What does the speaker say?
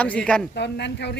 สี่คัน ตอนนั้นเขา